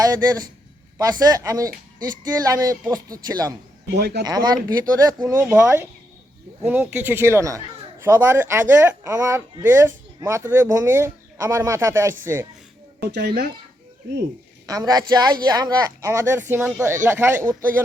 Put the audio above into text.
ভাইদের পাশে আমি স্টিল আমি প্রস্তুত ছিলাম। ভয় কাজ আমার ভিতরে কোনো ভয় কোনো কিছু ছিল না। সবার আগে আমার দেশ মাতৃভূমি আমার মাথাতে আসছে। চাই না। আমরা চাই যে আমরা আমাদের সীমান্ত এলাকায় উত্তেজনা।